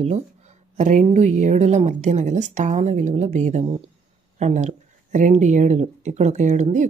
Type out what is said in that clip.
రెండు ఏడుల మధ్యన గల స్థాన విలువల భేదము అన్నారు. రెండు ఏడులు, ఇక్కడ ఒక ఏడు ఉంది.